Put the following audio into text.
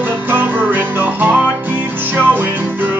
To cover it, the heart keeps showing through.